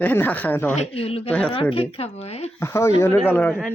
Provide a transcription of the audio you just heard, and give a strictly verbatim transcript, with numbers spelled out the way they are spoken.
এই নাখায় নহয়। তই য়েল্লো কালাৰৰ কেক খাব এ। অ, য়েল্লো কালাৰৰ।